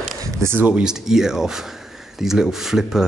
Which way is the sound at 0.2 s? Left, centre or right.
Right.